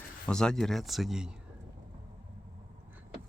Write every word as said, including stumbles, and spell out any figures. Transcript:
Позаді ряд сидінь.